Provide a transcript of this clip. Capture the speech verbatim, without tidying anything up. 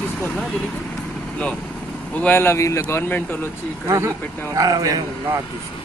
తీసుకోవాలా దీనికి? నో. ఒకవేళ వీళ్ళు గవర్నమెంట్ వాళ్ళు వచ్చి ఇక్కడ ఎందుకు పెట్టామని? No objection.